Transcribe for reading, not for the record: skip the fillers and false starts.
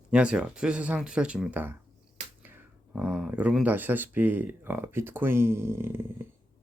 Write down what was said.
안녕하세요. 투자세상 투자주입니다. 여러분도 아시다시피 비트코인